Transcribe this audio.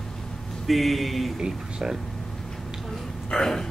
The 8%.